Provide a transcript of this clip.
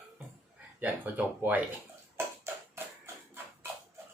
ย่านเขาเจ้าปล่อย